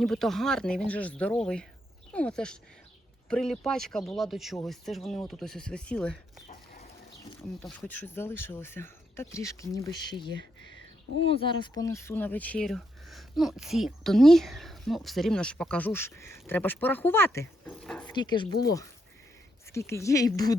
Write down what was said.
Нібито гарний, він же ж здоровий. Ну, оце ж приліпачка була до чогось. Це ж вони отут ось висіли. Ну, там ж хоч щось залишилося. Та трішки ніби ще є. О, зараз понесу на вечерю. Ну, ці то ні. Ну, все рівно ж покажу ж. Треба ж порахувати, скільки ж було, скільки є і буде.